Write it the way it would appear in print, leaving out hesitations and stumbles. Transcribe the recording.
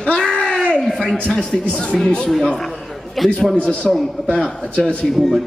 Hey, fantastic. This is for you, sweetheart. This one is a song about a dirty woman.